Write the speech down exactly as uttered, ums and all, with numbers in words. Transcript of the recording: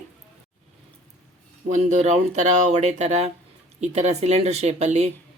ಒಂದು ರೌಂಡ್ ಥರ, ವಡೆ ಥರ, ಈ ಥರ ಸಿಲಿಂಡರ್ ಶೇಪಲ್ಲಿ.